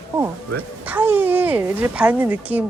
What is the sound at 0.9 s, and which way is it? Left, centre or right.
Speech, centre.